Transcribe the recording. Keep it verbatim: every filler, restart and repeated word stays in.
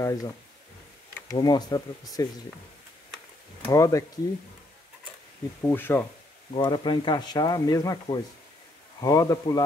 Ó. Vou mostrar para vocês verem. Roda aqui e puxa, ó. Agora para encaixar a mesma coisa. Roda pro lado.